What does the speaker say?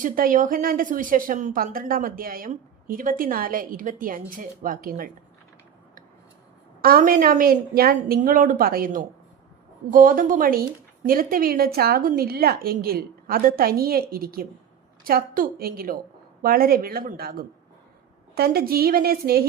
വിശുദ്ധ യോഹന്നാന്റെ സുവിശേഷം 12-ാം അധ്യായം 24-25 വാക്യങ്ങൾ. ആമേൻ ആമേൻ, ഞാൻ നിങ്ങളോട് പറയുന്നു, ഗോതമ്പ് മണി നിലത്ത് വീണ് ചാകുന്നില്ല എങ്കിൽ അത് തനിയെ ഇരിക്കും. ചത്തു എങ്കിലോ വളരെ വിളവുണ്ടാകും. തന്റെ ജീവനെ.